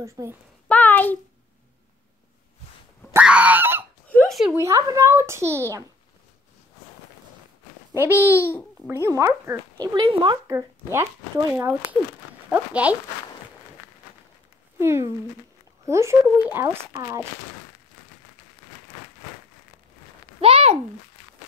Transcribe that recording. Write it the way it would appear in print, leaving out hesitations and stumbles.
Bye. Bye. Who should we have in our team? Maybe Blue Marker. Hey, Blue Marker. Yeah, join our team. Okay. Who should we else add? Ben!